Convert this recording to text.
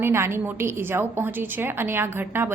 નાની મોટી ઈજાઓ પહોંચી છે અને આ ઘટના.